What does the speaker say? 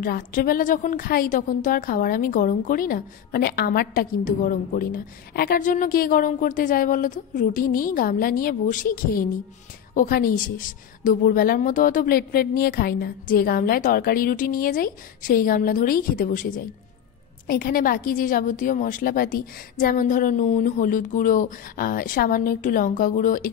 রাত্রেবেলা যখন খাই তখন তো আর খাবার আমি গরম করি না, মানে আমারটা কিন্তু গরম করি না। একার জন্য কে গরম করতে যায় বলো তো? রুটি নিই, গামলা নিয়ে বসি, খেয়ে নিই, ওখানেই শেষ। দুপুরবেলার মতো অত প্লেট প্লেট নিয়ে খাই না, যে গামলায় তরকারি রুটি নিয়ে যাই সেই গামলা ধরেই খেতে বসে যাই। এখানে বাকি যে যাবতীয় মশলাপাতি, যেমন ধরো নুন, হলুদ গুঁড়ো, সামান্য একটু লঙ্কা গুঁড়ো।